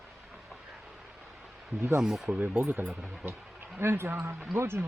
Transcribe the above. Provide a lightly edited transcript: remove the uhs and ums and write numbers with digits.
네가 안 먹고 왜 먹여달라 그래, 그거? 그러니까 뭐 주는.